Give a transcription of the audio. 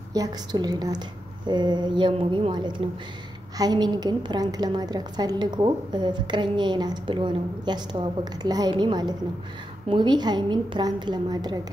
ያክስቱ ልጅ ናት የሙቢ ማለት ነው። ሀይሚን ግን prank ለማድረግ ፈልጎ ፍቅረኛዬ ናት ብሎ ነው ያስተዋወቃት ለሀይሚ ማለት ነው። ሙቢ ሀይሚን prank ለማድረግ።